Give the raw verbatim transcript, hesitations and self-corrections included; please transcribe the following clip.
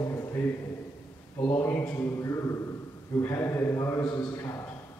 Of people belonging to a guru who had their noses cut.